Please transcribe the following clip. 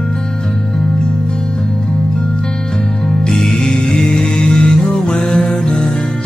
Being awareness.